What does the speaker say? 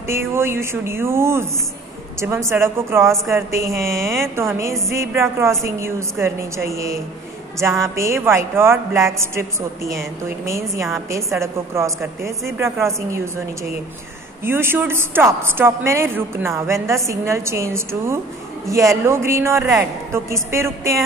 हुए you should use, जब हम सड़क को क्रॉस करते हैं तो हमें zebra crossing use करनी चाहिए, जहाँ पे वाइट और ब्लैक स्ट्रिप्स होती हैं। तो it means यहाँ पे सड़क को क्रॉस करते हुए zebra crossing use होनी चाहिए। You should stop, stop मैंने रुकना, when the signal change to yellow, green और रेड। तो किस पे रुकते हैं?